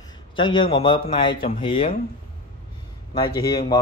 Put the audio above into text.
អញ្ចឹងយើងមកមើលផ្នែកចំហៀង ផ្នែកចំហៀងរបស់